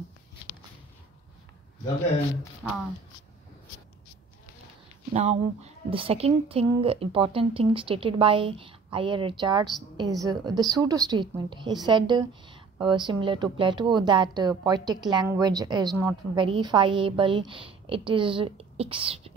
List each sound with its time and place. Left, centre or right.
2.6 s speech: centre
5.1 s a woman's voice: right